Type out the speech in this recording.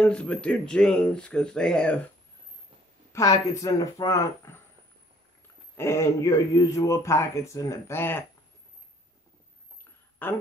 But they're jeans because they have pockets in the front and your usual pockets in the back. I'm